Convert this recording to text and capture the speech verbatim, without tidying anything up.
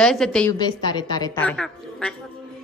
Să te iubesc tare, tare, tare.